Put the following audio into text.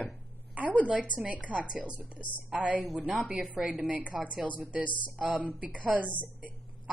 I would like to make cocktails with this. I would not be afraid to make cocktails with this because